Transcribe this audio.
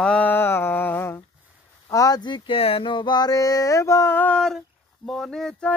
আজ কেন বারে বার মনে চাই।